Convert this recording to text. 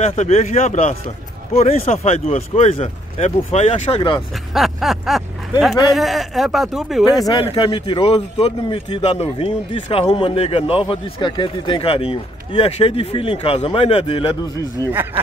Aperta, beija e abraça. Porém só faz duas coisas, é bufar e achar graça. Tem velho, é pra tu, Bill. Tem velho que é mentiroso, todo metido a novinho, diz que arruma nega nova, diz que é quente e tem carinho. E é cheio de filho em casa, mas não é dele, é dos vizinhos.